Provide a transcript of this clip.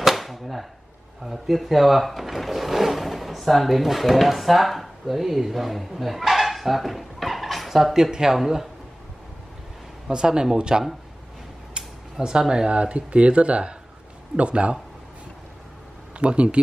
Xong cái này. Tiếp theo sang đến một cái sáp đấy, con này đây, sáp tiếp theo nữa. Con sáp này màu trắng. Con sáp này là thiết kế rất là độc đáo. Bác nhìn kỹ.